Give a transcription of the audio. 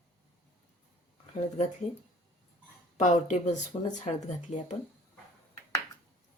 हळद घातली, पाव टेबलस्पूनच हळद घातली आपण.